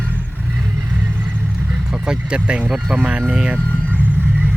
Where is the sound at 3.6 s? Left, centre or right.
Left.